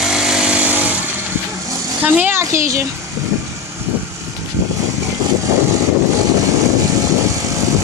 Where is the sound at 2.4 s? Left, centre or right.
Right.